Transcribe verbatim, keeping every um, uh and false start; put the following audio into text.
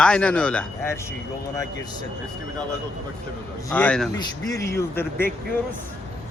Aynen öyle. Her şey yoluna girsin. Eski binalarda oturmak istemiyorlar. Aynen. yetmiş bir yıldır bekliyoruz.